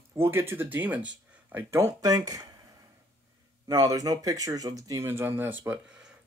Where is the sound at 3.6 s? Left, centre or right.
Right.